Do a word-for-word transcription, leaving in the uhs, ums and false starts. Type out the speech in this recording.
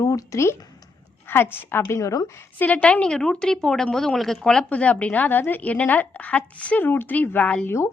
Root three H அப்படின்னு வரும். சில டைம் நீங்கள் ரூட் த்ரீ போடும்போது உங்களுக்கு குழப்புது அப்படின்னா, அதாவது என்னென்னா H root three value.